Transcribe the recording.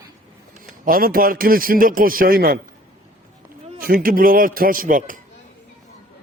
Ama parkın içinde koş Eymen. Çünkü buralar taş bak.